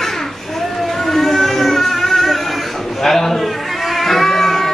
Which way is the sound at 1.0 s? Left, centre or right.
Centre.